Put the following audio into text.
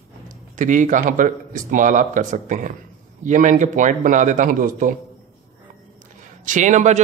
3 कहाँ पर इस्तेमाल आप कर सकते हैं। ये मैं इनके पॉइंट बना देता हूँ दोस्तों। 6 नंबर जो।